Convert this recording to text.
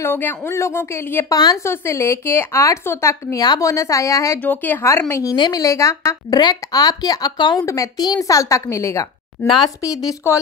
लोग हैं उन लोगों के लिए 500 से लेके 800 तक नया बोनस आया है, जो कि हर महीने मिलेगा, डायरेक्ट आपके अकाउंट में 3 साल तक मिलेगा। नास्पी, this call.